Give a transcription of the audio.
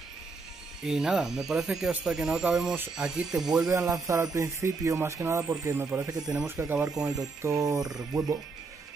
Y nada, me parece que hasta que no acabemos aquí te vuelve a lanzar al principio, más que nada porque me parece que tenemos que acabar con el Doctor Huevo.